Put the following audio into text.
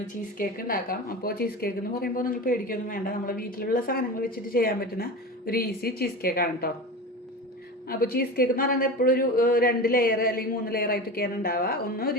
Cheese cake ഉണ്ടാക്കാം. അപ്പോൾ cheese cake എന്ന് പറയുമ്പോൾ നിങ്ങൾ പേടിക്കൊന്നും വേണ്ട, നമ്മളെ വീട്ടിലുള്ള സാധനങ്ങൾ വെച്ചിട്ട് ചെയ്യാൻ പറ്റുന്ന ഒരു ഈസി ചീസ് കേക്കാണ് കേട്ടോ. അപ്പോൾ ചീസ് കേക്ക് എന്ന് പറയുന്നത് എപ്പോഴും ഒരു 2 ലെയർ അല്ലെങ്കിൽ 3 ലെയർ ആയിട്ടൊക്കെയാണ് ഉണ്ടാവുക. ഒന്ന് ഒരു